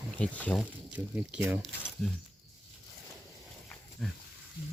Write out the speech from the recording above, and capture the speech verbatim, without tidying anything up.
เห็ดเขียว จุดเห็ดเขียว อืม